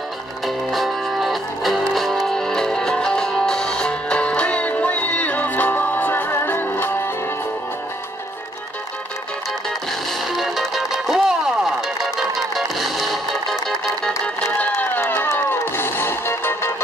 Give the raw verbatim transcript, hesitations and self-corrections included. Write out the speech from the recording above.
Big wheels keep on turning. Come on!